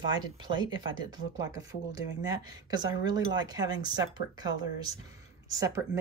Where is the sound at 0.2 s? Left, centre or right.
Centre.